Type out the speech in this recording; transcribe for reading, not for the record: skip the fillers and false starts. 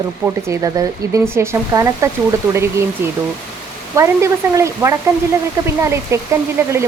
Report ചെയ്തത്. ഇതിനുശേഷം കനത്ത ചൂട് തുടരുകയും ചെയ്തു. വരും ദിവസങ്ങളിൽ വടക്കൻ ജില്ലകൾക്ക് പിന്നാലെ തെക്കൻ ജില്ലകളിലും.